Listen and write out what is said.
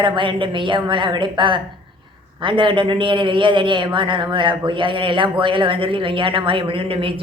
பயண்டு மெய்யாமலா விடைப்பாக அந்த நுண்ணியனை வெய்யாதனியமான பொய்யாதனை எல்லாம் போயல வந்துள்ளி மெஞ்ஞானமாய் முடிந்து.